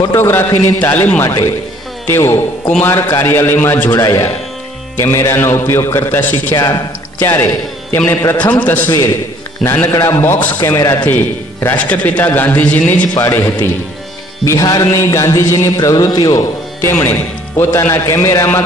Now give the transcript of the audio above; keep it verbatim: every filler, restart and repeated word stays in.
ફોટોગ્રાફીની તાલીમ માટે તેઓ કુમાર કાર્યાલયમાં જોડાયા. કેમેરાનો ઉપયોગ કરતા શીખ્યા ત્યારે તેમણે પ્રથમ તસવીર નાનકડા બોક્સ કેમેરાથી રાષ્ટ્રપિતા ગાંધીજીની જ પાડી હતી. બિહારની ગાંધીજીની પ્રવૃત્તિઓ તેમણે પોતાના કેમેરામાં.